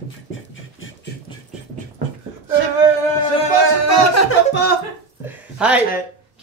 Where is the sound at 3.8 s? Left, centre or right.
Left.